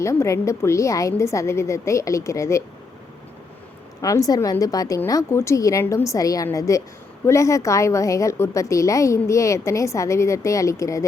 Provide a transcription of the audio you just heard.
2.5% அளிக்கிறது. ஆன்சர் வந்து பார்த்திங்கன்னா கூற்று இரண்டும் சரியானது. உலக காய் வகைகள் உற்பத்தியில் இந்தியா எத்தனை சதவீதத்தை அளிக்கிறது?